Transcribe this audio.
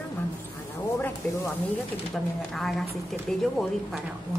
Manos a la obra. Espero, amiga, que tú también hagas este bello body para